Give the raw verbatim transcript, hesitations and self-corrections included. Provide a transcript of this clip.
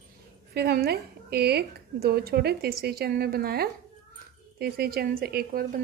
फिर हमने एक दो छोड़े, तीसरी चैन में बनाया, तीसरी चैन से एक बार बनाया।